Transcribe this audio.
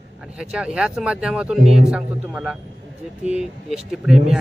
आणि ह्याच माध्यमातून मी एक सांगतो तुम्हाला, जे की ST प्रेमी.